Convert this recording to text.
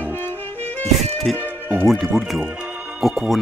Ifite ubundi buryo bwo kubona.